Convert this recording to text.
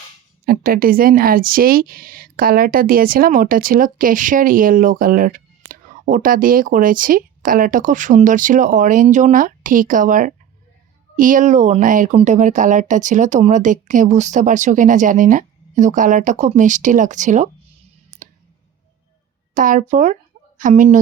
একটা ডিজাইন। আর যেই কালারটা দিয়েছিলাম ওটা ছিল কেশর ইয়েলো কালার, ওটা দিয়ে করেছি। কালারটা খুব সুন্দর ছিল, অরেঞ্জও না ঠিক আবার ইয়েলো না, এরকম টাইপের কালারটা ছিল। তোমরা দেখে বুঝতে পারছো কিনা জানি না, কিন্তু কালারটা খুব মিষ্টি লাগছিল। তারপর আমি।